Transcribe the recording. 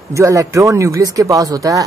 जो electron nucleus के पास होता है।